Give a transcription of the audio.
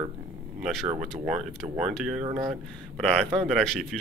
I'm not sure what to warrant, if to warranty it or not, but I found that actually if you